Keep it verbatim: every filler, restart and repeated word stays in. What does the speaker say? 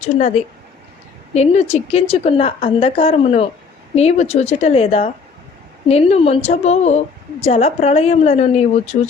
చున్నది. నిన్ను చిక్కించుకున్న అంధకారమును నీవు చూచుటలేదా? నిన్ను ముంచబోవు జలప్రళయములను నీవు చూ.